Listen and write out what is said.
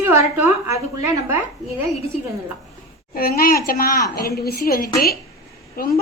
வரட்டும், அதுக்குள்ளே நம்ம இதை இடிச்சுக்கிட்டு வந்துடலாம். வெங்காயம் வச்சோமா, 2 விசில் வந்துட்டு ரொம்ப.